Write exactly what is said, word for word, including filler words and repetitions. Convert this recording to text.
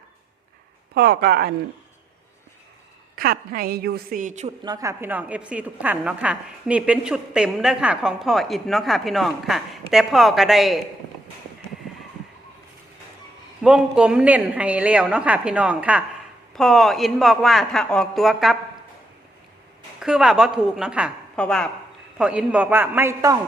พ่อก็อัน ขัดให้ยูซีชุดเนาะค่ะพี่น้อง FC ทุกท่านเนาะค่ะ นี่เป็นชุดเต็มเด้อค่ะ ของพ่ออินเนาะค่ะพี่น้องค่ะ แต่พ่อก็ได้ วงกลมเน้นให้แล้วเนาะค่ะ พี่น้องค่ะ พ่ออินบอกว่าถ้าออกตัวกลับ คือว่าบ่ถูกเนาะค่ะ เพราะว่าพ่ออินบอกว่าไม่ต้อง